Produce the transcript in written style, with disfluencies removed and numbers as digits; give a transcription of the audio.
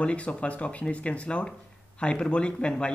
So first option is cancel out. Hyperbolic when y